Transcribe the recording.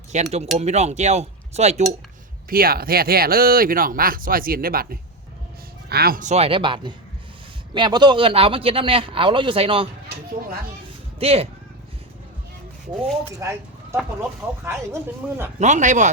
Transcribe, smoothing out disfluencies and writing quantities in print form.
แคนจมคมพี่น้องแก้วซอยจุเพียแท้ๆเลยพี่น้องมาซอยซีนได้บัตรนี่ เอาซอยได้บัตรนี่ แม่บ่โทรเอิ้นเอามากินน้ำเนี่ยเอาเราอยู่ใส่นอ ช่วงร้าน ที่ โอ้พี่ขายตับปะรดเขาขายเงินเป็นหมื่นอ่ะ น้องไหนบ่